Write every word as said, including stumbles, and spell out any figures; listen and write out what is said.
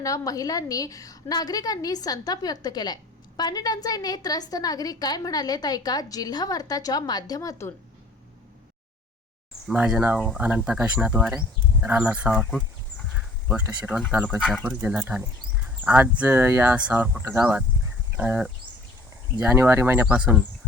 महिलांनी, नागरिकांनी संताप व्यक्त केलाय. पाणी टंचाईने त्रस्त नागरिक काय म्हणाले, ऐका जिल्हा वार्ताच्या माध्यमातून. माझे नाव अनंत काशीनाथ वारे, राहणार सावरकुट, पोस्ट शिरवल, तालुका शहापूर, जिल्हा ठाणे. आज अ, या सावरकुट गावात अ, जानेवारी महिन्यापासून.